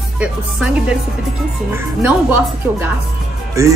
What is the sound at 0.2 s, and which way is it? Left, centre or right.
Speech, centre.